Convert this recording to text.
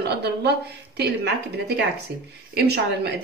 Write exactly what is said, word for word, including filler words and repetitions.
لا قدر الله تقلب معاكي بنتيجة عكسية. امشوا على المقادير.